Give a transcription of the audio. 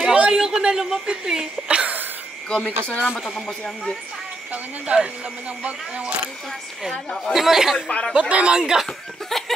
Ayoko na lumapit eh. Ikaw may kasalanan, ba't tatumba si Angge? Tangin na, daming laman ng bag, ng wallet ko. Ba't may mangga?